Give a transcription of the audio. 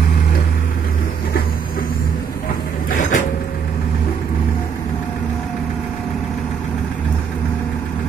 (no speech)